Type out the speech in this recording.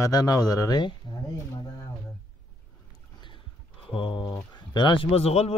ماده نو داره، ره؟ آره، ماده نو داره. خب، فعلا شما زغال.